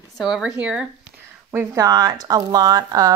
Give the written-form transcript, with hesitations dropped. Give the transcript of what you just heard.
So over here, we've got a lot of